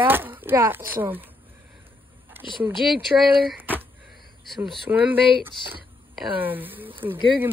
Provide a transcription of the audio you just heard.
Got some jig trailer, some swim baits, some Googan.